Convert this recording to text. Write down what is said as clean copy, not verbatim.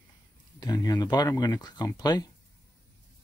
Down here on the bottom, we're going to click on play.